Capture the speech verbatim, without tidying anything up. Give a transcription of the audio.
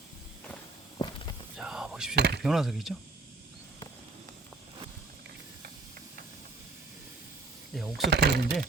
자, 보십시오. 이렇게 변화석이죠. 네, 옥석 계열인데.